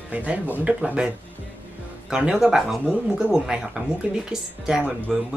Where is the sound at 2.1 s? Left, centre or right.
Centre.